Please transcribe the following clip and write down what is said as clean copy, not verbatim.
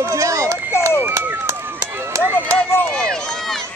Jail.